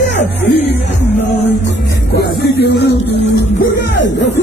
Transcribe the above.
E à noite, quase que eu não durmo. Por quê? Eu